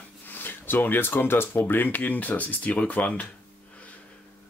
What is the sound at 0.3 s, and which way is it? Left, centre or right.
Speech, left.